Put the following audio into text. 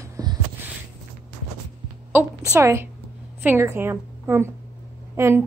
Oh, sorry. Finger cam. And